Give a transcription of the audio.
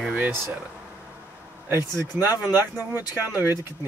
Geweest zijn. Echt, als ik na vandaag nog moet gaan, dan weet ik het niet.